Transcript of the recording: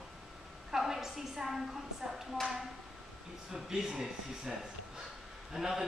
Can't wait to see Sam in concert tomorrow. It's for business, he says. Another